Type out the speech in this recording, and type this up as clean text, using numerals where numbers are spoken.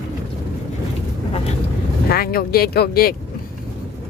ทางโยกเยกโยกเยก